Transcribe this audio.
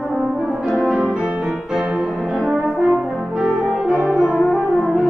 (no speech)